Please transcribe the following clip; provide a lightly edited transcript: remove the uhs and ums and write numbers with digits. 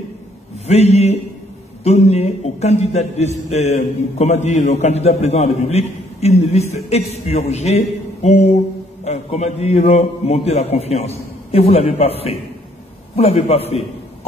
Veuillez donner au candidat, comment dire, au candidat président de la République une liste expurgée pour, comment dire, monter la confiance. Et vous ne l'avez pas fait. Vous ne l'avez pas fait.